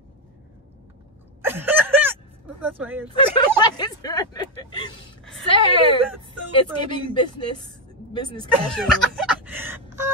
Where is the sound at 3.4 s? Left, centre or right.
Centre.